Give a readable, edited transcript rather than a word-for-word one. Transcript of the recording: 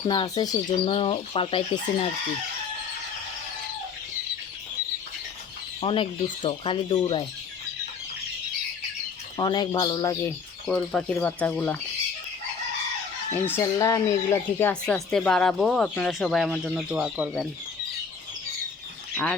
না আছে, সেই জন্য পাল্টাইতেছি না আর কি। অনেক দুষ্ট, খালি দৌড়ায়। অনেক ভালো লাগে কোয়েল পাখির বাচ্চাগুলা। ইনশাল্লাহ আমি এগুলা থেকে আস্তে আস্তে বাড়াবো, আপনারা সবাই আমার জন্য দোয়া করবেন। আর।